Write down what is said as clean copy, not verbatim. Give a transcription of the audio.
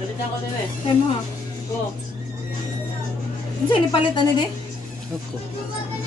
Kay mo ha. Unsa ni palit ani di? Ako.